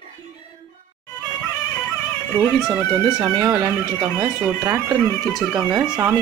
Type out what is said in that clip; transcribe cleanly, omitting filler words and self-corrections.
ரோஹித் சமத் வந்து செமையாக விளையாண்டுட்டு இருக்காங்க. ஸோ டிராக்டர் நிறுத்தி வச்சுருக்காங்க சாமி.